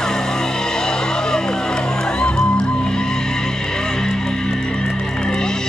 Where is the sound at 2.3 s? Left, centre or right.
Centre.